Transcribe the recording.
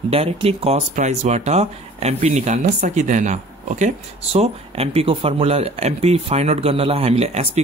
Directly कस्ट प्राइसबाट MP निकाल्न सकिँदैन। Okay, so MP को formula, MP find out गर्नलाई हामीले एसपी।